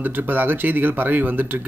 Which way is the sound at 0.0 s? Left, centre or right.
Right.